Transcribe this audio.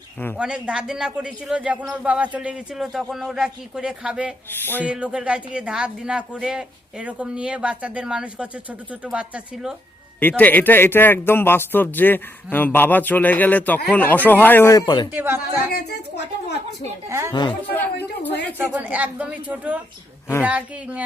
অনেক ধার দেনা করেছিল। যখন ওর বাবা চলে গেছিল তখন ওরা কি করে খাবে, ওই লোকের কাছ থেকে ধার দেনা করে এরকম নিয়ে বাচ্চাদের মানুষ করছে। ছোট ছোট বাচ্চা ছিল। এটা এটা এটা একদম বাস্তব যে বাবা চলে গেলে তখন অসহায় হয়ে পড়ে। তিনটে বাচ্চা, হ্যাঁ, তখন একদমই ছোট। এরা আর কি।